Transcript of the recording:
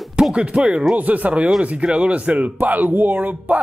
Pocket Pair, los desarrolladores y creadores del Palworld.